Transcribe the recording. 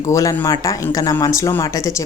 Goal అనమాట. ఇంకా నా మనసులో మాట అయితే.